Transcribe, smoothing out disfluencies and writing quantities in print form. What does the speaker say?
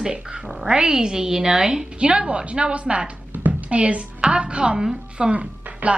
A bit crazy, you know? You know what? Do you know what's mad? Is I've come from